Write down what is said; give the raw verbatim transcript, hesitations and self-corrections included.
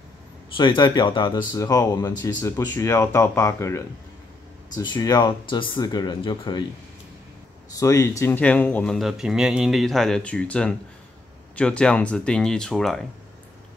所以在表达的时候，我们其实不需要到八个人，只需要这四个人就可以。所以今天我们的平面应力态的矩阵就这样子定义出来。